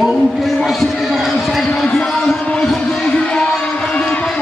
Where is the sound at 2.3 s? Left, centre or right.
Centre.